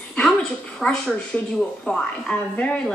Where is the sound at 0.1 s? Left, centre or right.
Centre.